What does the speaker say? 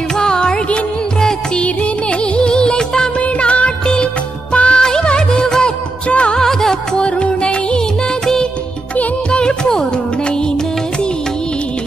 வாழ்கின்ற திருநெல்லை தமிழ்நாட்டில் பாய்வது வற்றாத பொருணை நதி, எங்கள் பொருணை நதி.